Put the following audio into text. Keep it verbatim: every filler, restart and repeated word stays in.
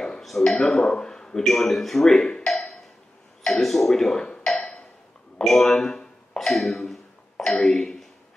So remember, we're doing the three. So this is what we're doing. One, two, three,